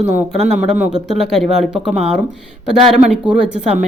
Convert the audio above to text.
നോക്കണം, നമ്മുടെ മുഖത്തുള്ള കരിവാളിപ്പൊക്കെ മാറും. ഇപ്പോൾ ഇത് അരമണിക്കൂർ വെച്ച സമയം.